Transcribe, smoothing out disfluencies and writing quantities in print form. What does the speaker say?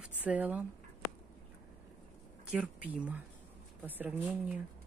В целом терпимо по сравнению.